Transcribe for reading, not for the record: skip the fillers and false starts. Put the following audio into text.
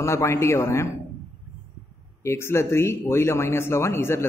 சொன்ன பாயிண்ட்டுக்கே வரேன். எக்ஸில் 3, ஒய்யில் -11, இசட்டில்.